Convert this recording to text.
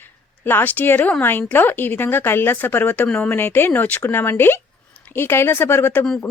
Last year మా ఇంట్లో ఈ విధంగా కైలాస పర్వతం నోమునైతే నోచుకున్నామండి. ఈ కైలాస పర్వతం